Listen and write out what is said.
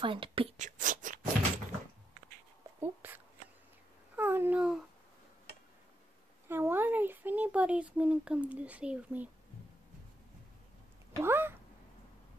Find Peach. Oops. Oh no. I wonder if anybody's gonna come to save me. What?